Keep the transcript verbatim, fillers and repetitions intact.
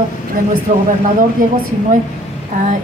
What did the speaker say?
De nuestro gobernador Diego Sinhue.